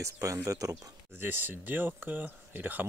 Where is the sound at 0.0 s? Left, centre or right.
Right.